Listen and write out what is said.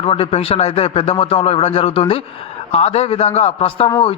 Pension అయితే పెద్ద మొత్తంలో ఇవ్వడం జరుగుతుంది. అదే విధంగా ప్రస్తుతము.